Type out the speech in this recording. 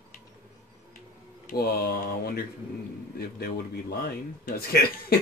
Well, I wonder if they would be lying. That's kidding.